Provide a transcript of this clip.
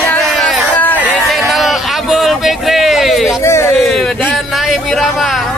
Di channel Abul Fikri dan Naim Irama.